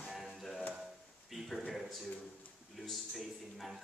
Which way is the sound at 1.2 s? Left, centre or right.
Centre.